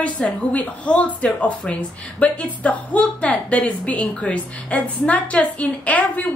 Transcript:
Person who withholds their offerings, but it's the whole tent that is being cursed. It's not just in every